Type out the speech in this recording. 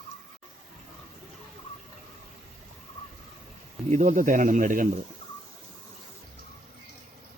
ഇതുപോലത്തെ തേനാണ് നമ്മൾ എടുക്കേണ്ടത്.